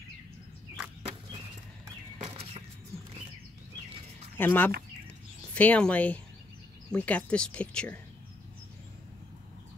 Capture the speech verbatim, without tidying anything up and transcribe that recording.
And my family, we got this picture.